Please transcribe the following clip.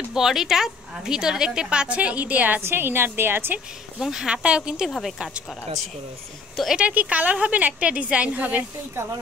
বডিটা ভিতরে দেখতে পাচ্ছে ই দেয়া আছে, ইনার দেয়া আছে এবং হাতায়ও কিন্তু এভাবে কাজ করা আছে। তো এটার কি কালার হবে না একটা ডিজাইন হবে?